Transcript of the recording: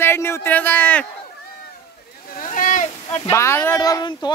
साईडने उतरत आहे बारड वरून.